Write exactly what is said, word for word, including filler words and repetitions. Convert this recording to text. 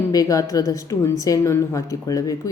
ನಿಂಬೆ ಗಾತ್ರದಷ್ಟು ಹುಣಸೆಹಣ್ಣನ್ನು ಹಾಕಿಕೊಳ್ಳಬೇಕು.